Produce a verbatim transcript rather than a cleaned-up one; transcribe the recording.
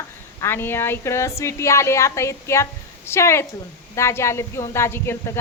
आणि अं, इकडं स्वीटी आले आता इतक्यात शाळेतून. दाजी आलेत घेऊन, दाजी गेलतं.